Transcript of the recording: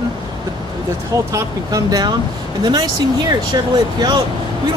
The whole top can come down. And the nice thing here at Chevrolet Puyallup, we don't